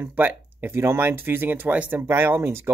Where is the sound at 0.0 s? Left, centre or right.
Right.